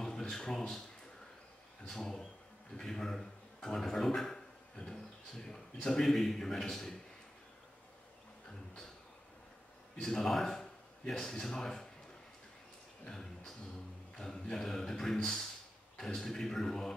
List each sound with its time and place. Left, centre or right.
0.0 s speech: centre
1.9 s a man's voice: centre
9.9 s a man's voice: centre
13.0 s a sound: centre
14.1 s a man's voice: centre